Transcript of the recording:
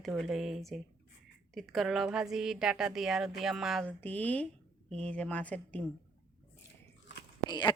হলো এই যে তিত করলা ভাজি, ডাটা দিয়ে আর দিয়া মাছ দি, এই যে মাছের ডিম।